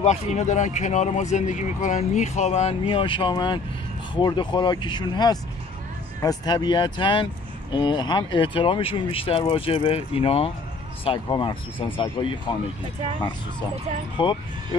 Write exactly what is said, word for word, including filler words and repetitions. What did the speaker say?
وقتی اینا دارن کنار ما زندگی می‌کنن، می‌خوابن، میآشامن، خورد خوراکیشون هست، پس طبیعتاً هم احترامشون بیشتر واجبه اینا، سگ‌ها مخصوصا سگ‌های خانگی مخصوصا. خب.